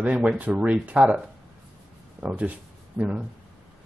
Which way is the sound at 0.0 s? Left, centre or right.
Centre.